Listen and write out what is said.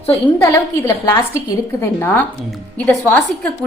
So இந்த அளவுக்கு இதுல பிளாஸ்டிக் இருக்குதுன்னா இதை சுவாசிக்க.